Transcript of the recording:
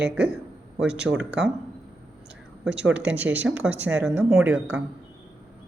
ഒഴിച്ചു കൊടുക്കാം. ഒഴിച്ചു കൊടുത്തതിന് ശേഷം കുറച്ച് നേരം ഒന്ന് മൂടി വെക്കാം.